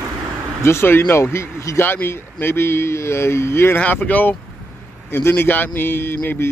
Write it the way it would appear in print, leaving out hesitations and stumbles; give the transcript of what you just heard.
Just so you know, he got me maybe a year and a half ago, and then he got me maybe